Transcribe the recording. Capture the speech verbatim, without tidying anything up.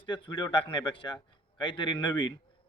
तेच व्हिडिओ टाकण्यापेक्षा काहीतरी नवीन.